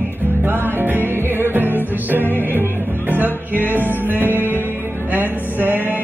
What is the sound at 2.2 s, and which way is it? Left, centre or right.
Music, left.